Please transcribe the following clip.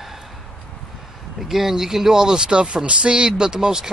Again, you can do all this stuff from seed, but the most